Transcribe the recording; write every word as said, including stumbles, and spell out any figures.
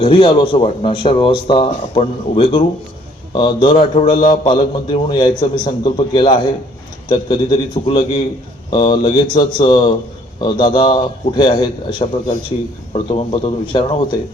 घरी आलो असं वाटणं, अशा व्यवस्था आपण उभे करू. अ, दर आठवड्याला पालकमंत्री म्हणून यायचा मी संकल्प केला आहे. त्यात कधीतरी चुकलं की अ, लगेचच अ, दादा कुठे आहेत अशा प्रकारची वर्तमानपत्रातून विचारणा होते.